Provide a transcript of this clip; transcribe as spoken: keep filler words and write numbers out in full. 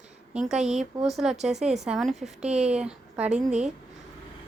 ఇంకా ఈ పూసలు వచ్చేసి సెవెన్ ఫిఫ్టీ పడింది.